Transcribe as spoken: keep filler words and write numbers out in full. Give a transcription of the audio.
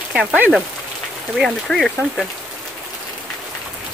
Can't find them. They're behind a tree or something.